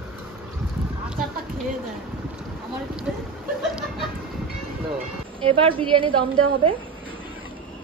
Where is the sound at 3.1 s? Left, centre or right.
Centre.